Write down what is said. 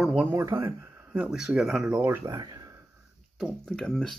One more time. At least we got $100 back. Don't think I missed.